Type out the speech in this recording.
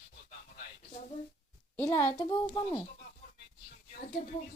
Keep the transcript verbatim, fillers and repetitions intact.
Добре. Ілля, я тебе обману. А ти.